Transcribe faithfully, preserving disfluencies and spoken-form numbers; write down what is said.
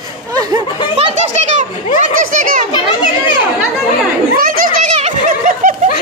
পঞ্চাশ টাকা, পঞ্চাশ টাকা, পঞ্চাশ টাকা।